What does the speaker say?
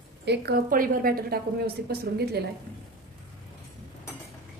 एक पळीभर बॅटर टाकून व्यवस्थित पसरून घेतलेला आहे.